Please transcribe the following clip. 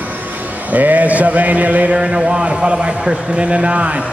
And Sylvania leader in the 1, followed by Christian in the 9.